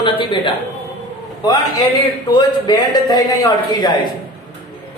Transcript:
નથી બેટા, પણ એની ટોચ બેન્ડ થઈને અહીં અટકી જાય છે.